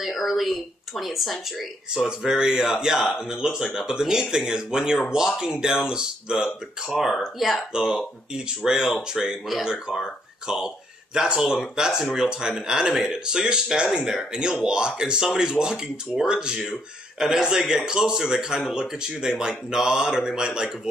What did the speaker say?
The early 20th century. So it's very, yeah, and it looks like that. But the neat thing is when you're walking down the car, each rail train, whatever their car called, that's in real time and animated. So you're standing there and you'll walk and somebody's walking towards you. And as they get closer, they kind of look at you. They might nod or they might like avoid.